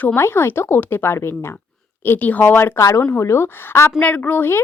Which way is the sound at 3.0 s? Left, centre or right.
Left.